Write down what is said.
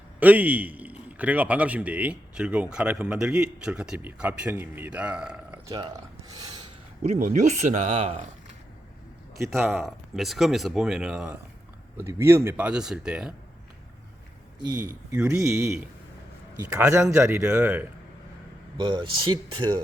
어이, 그래가 반갑습니다. 즐거운 카라이프 만들기 절카TV 가평입니다. 자, 우리 뭐 뉴스나 기타 매스컴에서 보면은 어디 위험에 빠졌을 때 이 유리 이 가장자리를 뭐 시트.